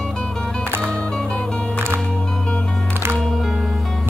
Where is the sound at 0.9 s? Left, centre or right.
Centre.